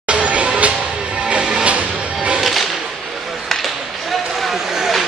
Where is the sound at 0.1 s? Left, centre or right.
Right.